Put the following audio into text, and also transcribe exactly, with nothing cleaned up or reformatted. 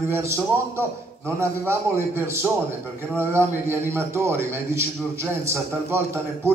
Universo Mondo, non avevamo le persone, perché non avevamo i rianimatori, i medici d'urgenza, talvolta neppure